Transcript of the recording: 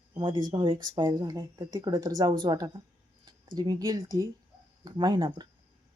मध्येच भाऊ एक्सपायर झाला आहे, तर तिकडं तर जाऊच वाटाना. तरी मी गेलती एक महिनाभर.